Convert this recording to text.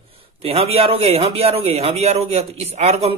तो यहां भी आर हो गया, यहां भी आर हो गया, यहां भी आर हो गया। तो इस आर को हम